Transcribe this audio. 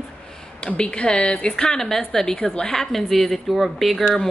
Because it's kind of messed up, because what happens is if you're a bigger, more